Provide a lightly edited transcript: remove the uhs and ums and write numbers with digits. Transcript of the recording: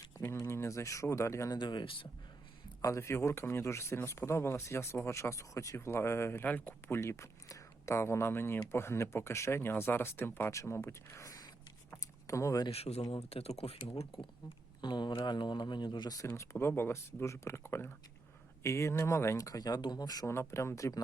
Він мені не зайшов, далі я не дивився. Але фігурка мені дуже сильно сподобалась. Я свого часу хотів ляльку Пуліп, та вона мені не по кишені, а зараз тим паче, мабуть. Тому вирішив замовити таку фігурку. Ну, реально, вона мені дуже сильно сподобалась, дуже прикольна. І не маленька, я думав, що вона прям дрібна.